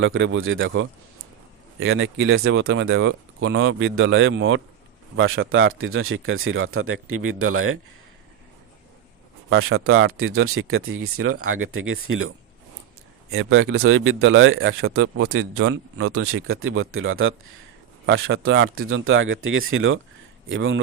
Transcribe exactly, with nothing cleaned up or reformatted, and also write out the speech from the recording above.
করে বুঝিয়ে দেখো। এখানে কী লেখছে প্রথমে দেখো, কোনো বিদ্যালয়ে মোট পাঁচশত আটত্রিশ জন শিক্ষার্থী ছিল, অর্থাৎ একটি বিদ্যালয়ে পাঁচশত আটত্রিশ জন শিক্ষার্থী কি ছিল, আগে থেকে ছিল। এরপর কি লিখছে, ওই বিদ্যালয়ে একশত পঁচিশ জন নতুন শিক্ষার্থী ভর্তি হলো, অর্থাৎ পাঁচশত আটত্রিশ জন তো আগে থেকে ছিল এবং।